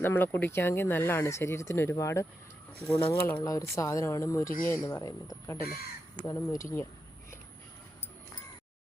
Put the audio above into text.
നമ്മൾ കുടിക്കാമെങ്കിൽ നല്ലതാണ്. ശരീരത്തിന് ഒരുപാട് ഗുണങ്ങളുള്ള ഒരു സാധനമാണ് മുരിങ്ങ എന്ന് പറയുന്നത്. കണ്ടില്ലേ, ഇതാണ് മുരിങ്ങ.